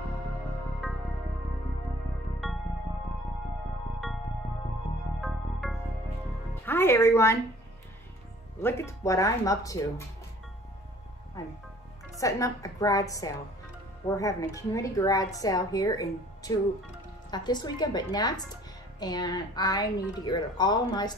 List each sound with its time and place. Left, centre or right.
0.8 s music: centre
2.4 s music: centre
5.2 s music: centre
6.6 s a woman's voice: centre
8.6 s a woman's voice: centre
12.2 s a woman's voice: centre